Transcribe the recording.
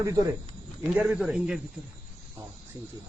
ভিতরে, ইন্ডিয়ার ভিতরে? ইন্ডিয়ার ভিতরে। ও, চিনছি।